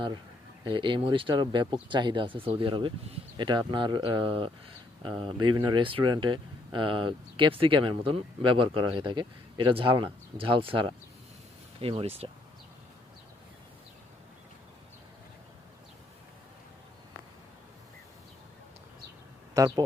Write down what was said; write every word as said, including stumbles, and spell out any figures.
এই মরিচটারও ব্যাপক চাহিদা আছে সৌদি আরবে। এটা আপনার বিভিন্ন রেস্টুরেন্টে ক্যাপসিকামের মতন ব্যবহার করা হয়ে থাকে। এটা ঝাল না, ঝাল ছাড়া এই মরিচটা। তারপর।